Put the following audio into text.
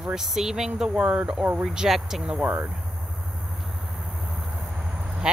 Receiving the word or rejecting the word.